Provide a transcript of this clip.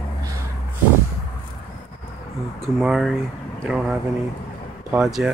Cumari, they don't have any pods yet.